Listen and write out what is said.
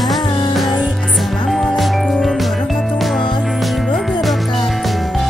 Hai, assalamualaikum warahmatullahi wabarakatuh.